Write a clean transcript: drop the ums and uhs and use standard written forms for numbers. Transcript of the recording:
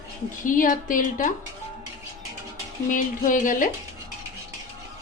ঘি আর তেলটা মেল্ট হয়ে গেলে।